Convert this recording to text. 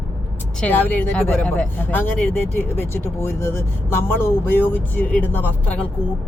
രാവിലെ എഴുന്നേറ്റ് പോരുമ്പോ അങ്ങനെ എഴുന്നേറ്റ് വെച്ചിട്ട് പോരുന്നത്, നമ്മൾ ഉപയോഗിച്ച് ഇടുന്ന വസ്ത്രങ്ങൾ.